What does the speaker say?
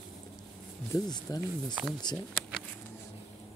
Да застанем на слънце.